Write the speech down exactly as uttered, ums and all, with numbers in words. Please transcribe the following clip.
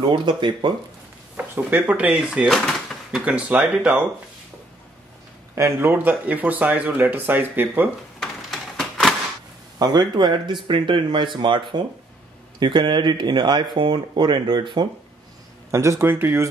Load the paper. So paper tray is here. You can slide it out and load the A four size or letter size paper. I'm going to add this printer in my smartphone. You can add it in an iPhone or Android phone. I'm just going to use